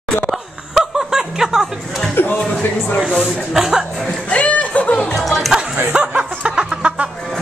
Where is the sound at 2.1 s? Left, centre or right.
Left.